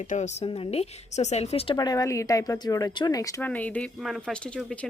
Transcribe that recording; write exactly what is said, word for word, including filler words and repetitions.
అయితే వస్తుందండి. So self ఇష్టపడే వాళ్ళు ఈ టైప్లో చూడొచ్చు. నెక్స్ట్ వన్, ఇది మనం ఫస్ట్ చూపించిన.